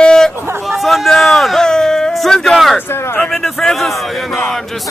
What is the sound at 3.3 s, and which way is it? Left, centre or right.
A man's voice, centre.